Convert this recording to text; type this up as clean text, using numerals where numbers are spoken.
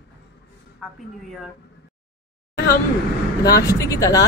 Happy New Year. हम नाश्ते की तलाश।